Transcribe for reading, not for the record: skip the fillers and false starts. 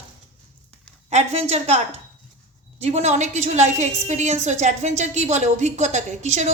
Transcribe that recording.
Adventure card, জীবনে অনেক কিছু লাইফে এক্সপেরিয়েন্স হয়েছে। অ্যাডভেঞ্চার কি বলে? অভিজ্ঞতাকে। কিসের?